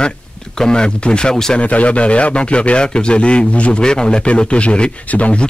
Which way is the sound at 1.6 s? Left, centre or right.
Left.